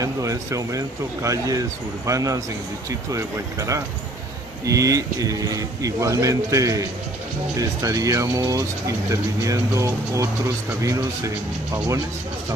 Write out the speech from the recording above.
En este momento calles urbanas en el distrito de Guaycará y igualmente estaríamos interviniendo otros caminos en Pavones.